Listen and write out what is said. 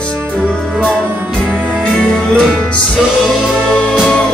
Good on you, you look so.